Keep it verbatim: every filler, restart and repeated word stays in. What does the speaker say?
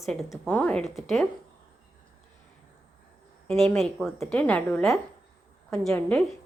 எடுத்துப்போம். எடுத்துகிட்டு இதேமாரி கோர்த்துட்டு நடுவில் கொஞ்சோண்டு.